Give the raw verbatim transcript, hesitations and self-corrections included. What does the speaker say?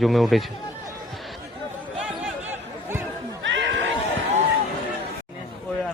জমে উঠেছে।